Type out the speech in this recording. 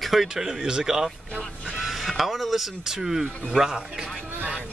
Can we turn the music off? Nope. I want to listen to rock.